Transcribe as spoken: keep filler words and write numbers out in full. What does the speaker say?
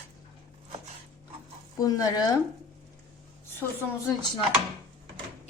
Bunları sosumuzun içine.